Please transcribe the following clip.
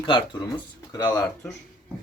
Arthur'umuz, Kral Arthur.